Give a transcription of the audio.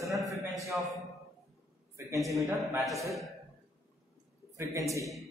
Resonant frequency of frequency meter matches with frequency.